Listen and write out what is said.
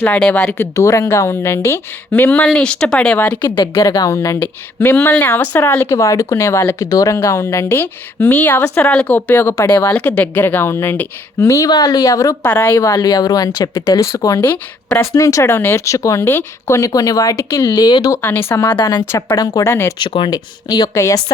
మాట్లాడే వారికి దూరంగా ఉండండి. మిమ్మల్ని ఇష్టపడే వారికి దగ్గరగా ఉండండి. మిమ్మల్ని అవసరాలకి వాడుకునే వాళ్ళకి దూరంగా ఉండండి. మీ అవసరాలకు ఉపయోగపడే వాళ్ళకి దగ్గరగా ఉండండి. మీ వాళ్ళు ఎవరు, పరాయి వాళ్ళు ఎవరు అని చెప్పి తెలుసుకోండి. ప్రశ్నించడం నేర్చుకోండి. కొన్ని కొన్ని వాటికి లేదు అని సమాధానం చెప్పడం కూడా నేర్చుకోండి. ఈ యొక్క ఎస్.